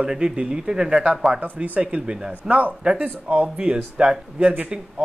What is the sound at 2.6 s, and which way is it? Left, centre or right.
Speech, right.